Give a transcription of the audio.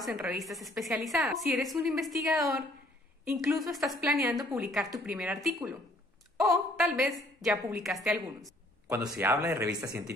En revistas especializadas. Si eres un investigador, incluso estás planeando publicar tu primer artículo. O tal vez ya publicaste algunos. Cuando se habla de revistas científicas,